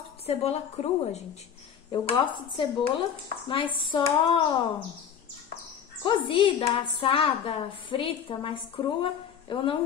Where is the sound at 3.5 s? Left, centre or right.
Centre.